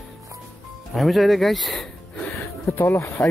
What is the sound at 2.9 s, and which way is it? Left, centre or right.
Speech, left.